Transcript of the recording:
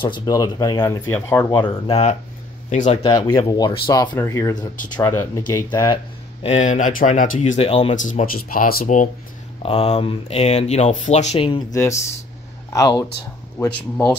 Sorts of buildup depending on if you have hard water or not, things like that. We have a water softener here to try to negate that, and I try not to use the elements as much as possible. And you know, flushing this out, which most